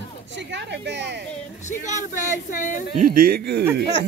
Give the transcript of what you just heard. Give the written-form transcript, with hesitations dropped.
She got her bag. She got a bag, Sam. You did good.